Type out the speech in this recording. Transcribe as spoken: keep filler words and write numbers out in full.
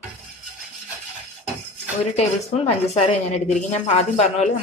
ഒരു table spoon പഞ്ചസാര ഞാൻ എടുത്തിരിക്കുന്നത്. ഞാൻ ആദ്യം പറഞ്ഞ പോലെ.